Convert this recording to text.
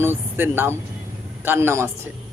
মানুষের নাম, কার নাম আসছে?